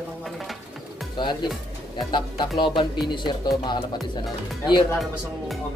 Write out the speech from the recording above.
So at least, yan, Tacloban finisher to mga kalapatids, ano. Year, Lalabas ang.